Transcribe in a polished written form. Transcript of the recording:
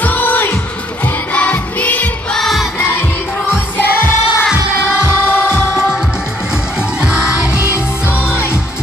Этот мир подари друзьям. Нарисуй.